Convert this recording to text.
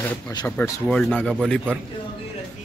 है Pasha pets world Nagbali पर।